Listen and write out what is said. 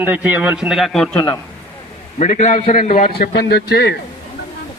చేయవలసిందిగా కోరుచున్నాం. Medical officer and వారి సిబ్బంది వచ్చి.